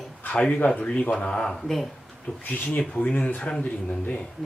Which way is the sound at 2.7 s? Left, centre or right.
Left.